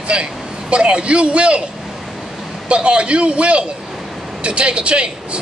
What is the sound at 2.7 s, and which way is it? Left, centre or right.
Speech, right.